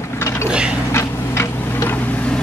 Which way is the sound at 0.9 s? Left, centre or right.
Left.